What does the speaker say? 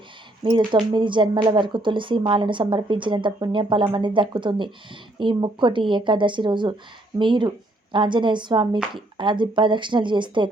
మీరు 9 జన్మల వరకు తులసి మాలను సమర్పించినంత పుణ్యఫలం అనేది దక్కుతుంది. ఈ ముక్కోటి ఏకాదశి రోజు మీరు ఆంజనేయ స్వామికి అది ప్రదక్షిణలు చేస్తే.